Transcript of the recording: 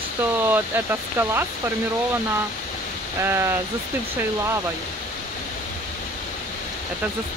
Что эта скала сформирована застывшей лавой. Это